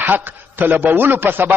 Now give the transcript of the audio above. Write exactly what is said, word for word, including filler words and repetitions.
حق طلبولو په سبب.